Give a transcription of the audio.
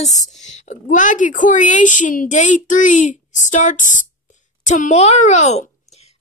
Rocket Creation Day 3 starts tomorrow.